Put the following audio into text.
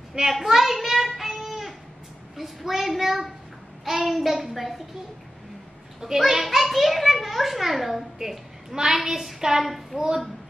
Next. Spoiled milk and the birthday cake. Wait, Okay, next. It tastes like marshmallow. Okay. Mine is canned food.